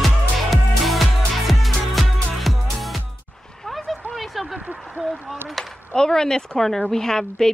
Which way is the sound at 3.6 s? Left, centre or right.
Centre.